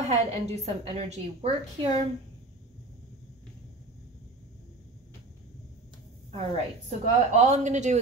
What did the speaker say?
Ahead and do some energy work here. All right, so all I'm going to do